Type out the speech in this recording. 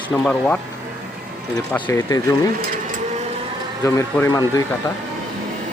নম্বর word. এই যে পাশে এটাই জমি, জমির পরিমাণ 2 কাঠা।